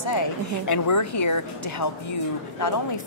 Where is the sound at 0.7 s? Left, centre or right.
Left.